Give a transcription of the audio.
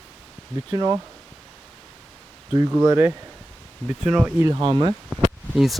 Bütün o duyguları, bütün o ilhamı insan